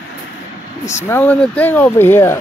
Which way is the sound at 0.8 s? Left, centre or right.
Centre.